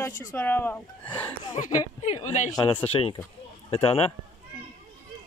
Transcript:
Короче, своровал. Удачи. Она с ошейником. Это она?